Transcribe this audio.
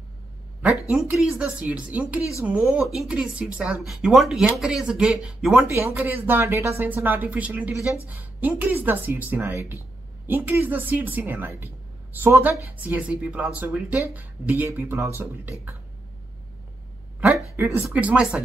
Right? Increase the seats, increase more, increase seats as you want to encourage, you want to encourage the data science and artificial intelligence, increase the seats in IIT, increase the seats in NIT, so that CSE people also will take, DA people also will take. Right? It's my suggestion.